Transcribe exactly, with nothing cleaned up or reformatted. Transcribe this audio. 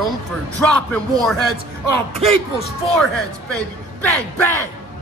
Known for dropping warheads on people's foreheads, baby. Bang, bang.